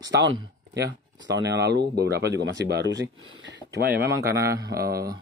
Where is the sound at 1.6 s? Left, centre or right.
Right.